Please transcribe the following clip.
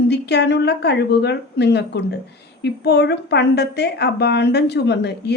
ചിന്തിക്കാനുള്ള കഴിവുകൾ നിങ്ങൾക്കുണ്ട്. ഇപ്പോഴും പണ്ടത്തെ അഭാണ്ഡം ചുമന്ന്.